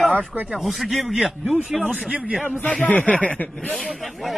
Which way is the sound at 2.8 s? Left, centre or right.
Left.